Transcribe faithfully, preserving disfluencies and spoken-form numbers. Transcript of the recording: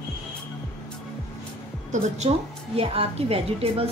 तो बच्चों, ये आपकी वेजिटेबल्स।